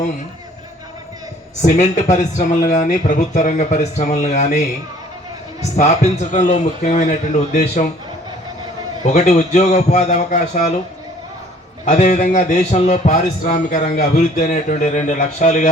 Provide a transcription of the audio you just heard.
Cement పరిశ్రమలను కానీ ప్రభుత్వ రంగ పరిశ్రమలను కానీ స్థాపించడంలో ముఖ్యమైనటువంటి ఉద్దేశం ఒకటి ఉద్యోగోపాధి అవకాశాలు, అదేవిధంగా దేశంలో పారిశ్రామిక రంగ అభివృద్ధి అనేటువంటి రెండు లక్ష్యాలుగా.